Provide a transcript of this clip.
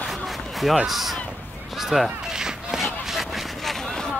The ice, just there.